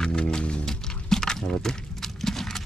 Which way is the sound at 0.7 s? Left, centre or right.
Centre.